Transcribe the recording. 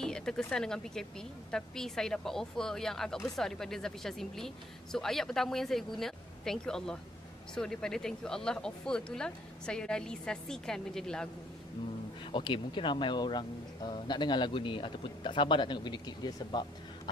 Terkesan dengan PKP, tapi saya dapat offer yang agak besar daripada Zafisha Simply. So ayat pertama yang saya guna, "Thank you Allah." So daripada "Thank you Allah" offer itulah saya realisasikan menjadi lagu. Okey, mungkin ramai orang nak dengar lagu ni ataupun tak sabar nak tengok video klip dia sebab.